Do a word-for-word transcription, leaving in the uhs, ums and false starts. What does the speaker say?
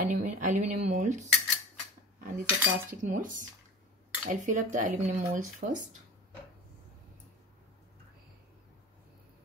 Aluminum molds and these are plastic molds. I'll fill up the aluminum molds first.